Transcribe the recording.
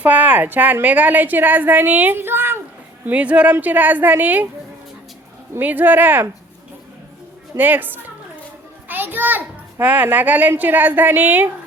इम्फाळ. छान. मेघालयची राजधानी? शिलाँग. मिझोरमची राजधानी? मिझोरम. नेक्स्ट. ऐजोल. हां, नागालँडची राजधानी?